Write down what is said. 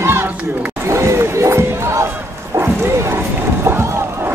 Ignacio.